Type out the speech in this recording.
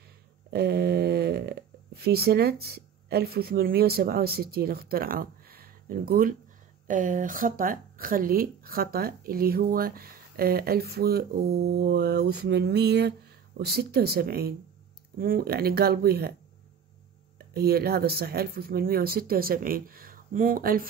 في سنة 1867 اخترعه. نقول خطأ، خلي خطأ اللي هو 1876، مو يعني قالبيها هي، هذا الصح 1876 مو.